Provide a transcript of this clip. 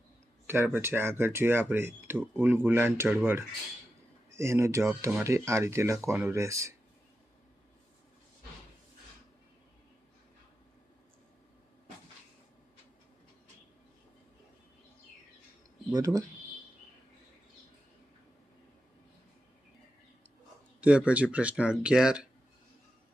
ત્યાર પછી આગળ જોઈએ આપણે તો ઉલગુલાન ચળવળ, એનો જવાબ તમારે આ રીતે લખવાનો રહેશે. બરાબર. ત્યાર પછી પ્રશ્ન 11.